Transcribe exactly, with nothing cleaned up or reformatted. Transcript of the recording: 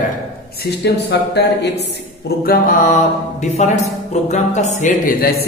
System software एक programme, different programme का set है, जैसे।